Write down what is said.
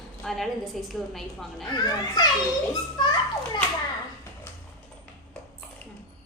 அதனால் இந்த சைஸில் ஒரு நைஃப் வாங்கினேன். இது 160 ருபீஸ்.